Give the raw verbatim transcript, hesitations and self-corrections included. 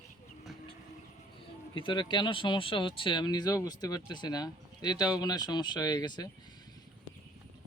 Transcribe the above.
ভিতরে কেন সমস্যা হচ্ছে আমি নিজেও বুঝতে পারতেছি না। এটাও মনে হয় সমস্যা হয়ে গেছে।